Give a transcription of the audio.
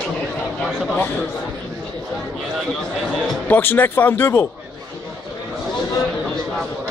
Pak zijn nek, vouw hem dubbel.